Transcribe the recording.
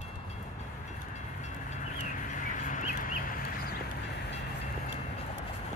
(no speech)